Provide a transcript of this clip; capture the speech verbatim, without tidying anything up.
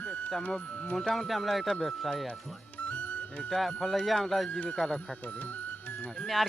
ব্যবসা মো- মোটামুটি আমরা একটা ব্যবসায়ী আছি, এটা ফলাইয়া আমরা জীবিকা রক্ষা করি। এমনি আর।